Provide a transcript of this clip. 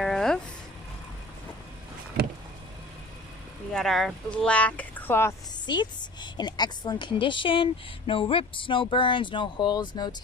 Of. We got our black cloth seats in excellent condition. No rips, no burns, no holes, no